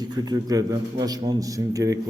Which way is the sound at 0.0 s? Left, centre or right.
Centre.